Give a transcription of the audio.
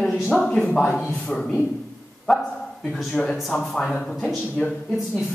Energy is not given by E Fermi, but because you're at some finite potential here, it's E.